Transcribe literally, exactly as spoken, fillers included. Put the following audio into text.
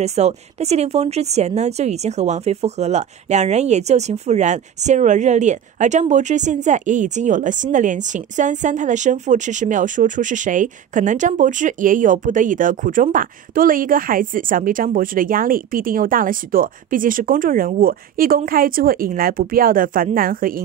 热搜。但谢霆锋之前呢就已经和王菲复合了，两人也旧情复燃，陷入了热恋。而张柏芝现在也已经有了新的恋情，虽然三胎的生父迟迟没有说出是谁，可能张柏芝也有不得已的苦衷吧。多了一个孩子，想必张柏芝的压力必定又大了许多，毕竟是公众人物，一公开就会引来不必要的烦难和影。